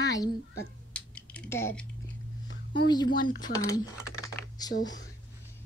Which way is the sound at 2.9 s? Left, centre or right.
Centre.